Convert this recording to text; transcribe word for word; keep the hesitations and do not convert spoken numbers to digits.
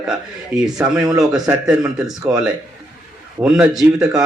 ఈ సమయంలో ఒక సత్యాన్ని మనం తెలుసుకోవాలి. ఉన్న జీవిత.